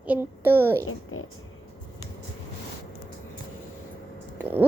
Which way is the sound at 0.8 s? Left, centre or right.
Left.